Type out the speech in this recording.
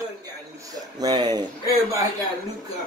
Got a new car. Man. Everybody got a new car.